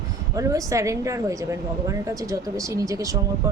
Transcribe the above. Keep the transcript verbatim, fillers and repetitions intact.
Always surrender হয়ে যাবেন ভগবানের কাছে। যত বেশি নিজেকে সমর্পণ।